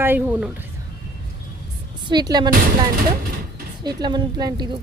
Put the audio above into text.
ಕಾಯಿ ಹೂವು ನೋಡ್ರಿ. Sweet lemon plant, sweet lemon plant ಇದು.